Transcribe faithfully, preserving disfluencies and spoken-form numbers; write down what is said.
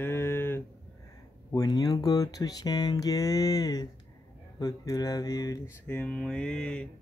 When you go to changes, hope you love you the same way.